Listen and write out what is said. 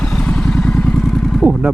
Oh, na.